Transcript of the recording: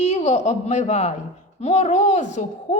Тіло обмивай, морозу,